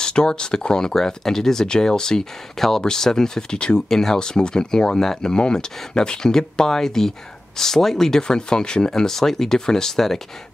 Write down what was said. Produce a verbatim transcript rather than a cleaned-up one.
Starts the chronograph, and it is a J L C caliber seven fifty-two in-house movement. More on that in a moment. Now, if you can get by the slightly different function and the slightly different aesthetic,